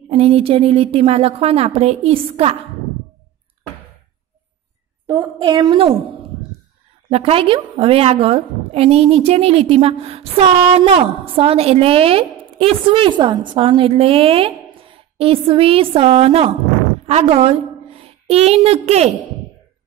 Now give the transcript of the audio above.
એની નીચેની લીટીમાં લખવાના આપણે ઈસકા. તો એમનું લખાઈ ગયું. હવે આગળ એની નીચેની લીટીમાં સન. સન એટલે ઈસવીસન. સન એટલે ઈસવીસન. આગળ ઇન કે.